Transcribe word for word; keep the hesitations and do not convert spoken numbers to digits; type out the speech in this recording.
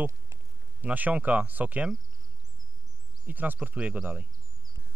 Nasiąka sokiem i transportuje go dalej.